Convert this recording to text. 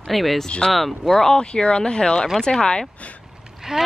Anyways, we're all here on the hill. Everyone say hi. Hey.